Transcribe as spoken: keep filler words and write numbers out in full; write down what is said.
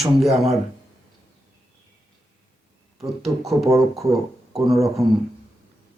সঙ্গে আমার প্রত্যক্ষ পরোক্ষ কোনো রকম।